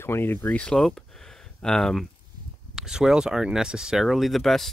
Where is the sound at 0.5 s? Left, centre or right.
Centre.